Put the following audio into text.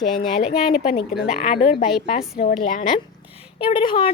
കഴിഞ്ഞാൽ ഞാനിപ്പോൾ നിൽക്കുന്നത് അടൂർ ബൈപ്പാസ് റോഡിലാണ്. ഇവിടെ ഒരു